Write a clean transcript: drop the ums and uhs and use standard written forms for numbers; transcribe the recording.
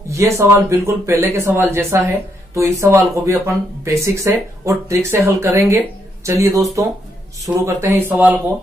ये सवाल बिल्कुल पहले के सवाल जैसा है, तो इस सवाल को भी अपन बेसिक से और ट्रिक से हल करेंगे। चलिए दोस्तों शुरू करते हैं इस सवाल को।